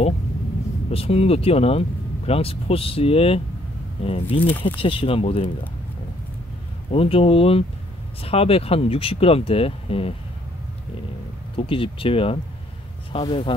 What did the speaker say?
성능도 뛰어난 그랑스포스의 미니 해쳇이라는 모델입니다. 오른쪽은 460g대, 도끼집 제외한 400.